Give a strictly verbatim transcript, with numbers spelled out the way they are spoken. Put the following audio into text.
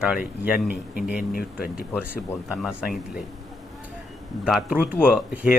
टाळे यांनी Indian news twenty फोरशी बोलताना सांगितले. दातृत्व हे.